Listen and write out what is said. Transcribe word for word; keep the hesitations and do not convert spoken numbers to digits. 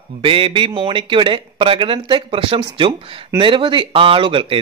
Baby മോണിക്കയുടെ പ്രകടനത്തെ പ്രശംസിച്ചും നിരവധി ആളുകൾ.